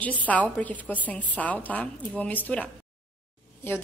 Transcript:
De sal, porque ficou sem sal, tá? E vou misturar. Eu